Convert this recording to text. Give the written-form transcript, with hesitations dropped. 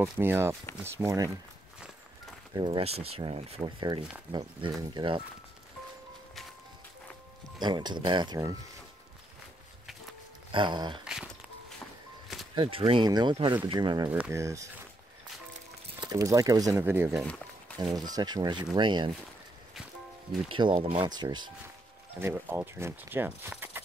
Woke me up this morning. They were restless around 4:30, but they didn't get up. I went to the bathroom. I had a dream. The only part of the dream I remember is it was like I was in a video game, and there was a section where as you ran, you would kill all the monsters, and they would all turn into gems.